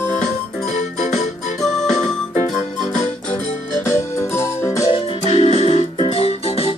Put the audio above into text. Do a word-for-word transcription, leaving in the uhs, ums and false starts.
(no speech)